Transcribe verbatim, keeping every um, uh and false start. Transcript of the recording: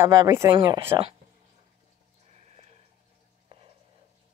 Have everything here, so.